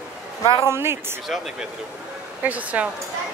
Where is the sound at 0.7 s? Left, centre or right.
Right.